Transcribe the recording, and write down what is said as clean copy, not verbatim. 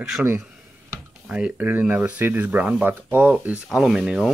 Actually, I really never see this brand, but all is aluminum.